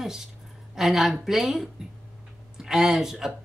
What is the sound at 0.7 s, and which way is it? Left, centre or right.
Speech, centre.